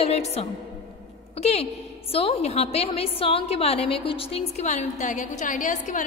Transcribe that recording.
Favourite song. Okay, so यहाँ पे हमें सॉन्ग के बारे में कुछ थिंग्स के बारे में बताया गया, कुछ आइडियाज़ के बारे।